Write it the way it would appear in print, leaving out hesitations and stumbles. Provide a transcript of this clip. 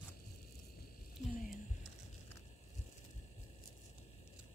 Ano yan?